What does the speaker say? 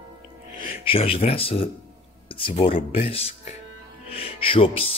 Și aș vrea să-ți vorbesc și observ.